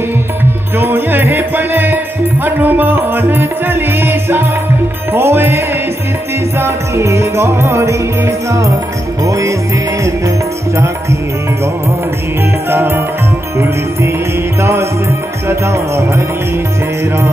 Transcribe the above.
जो यह पढ़े हनुमान चालीसा, होए स्थिति सा की गौरी सा, होए सिद्ध सा की गौरी सा। तुलसीदास सदा हरि।